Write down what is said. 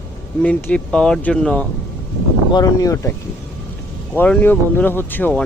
মিন্টলিফ পাওয়ার জন্য করণীয়টা কি? করণীয় বন্ধুরা হচ্ছে।